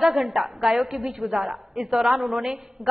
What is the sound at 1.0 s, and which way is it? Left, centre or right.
Speech, right.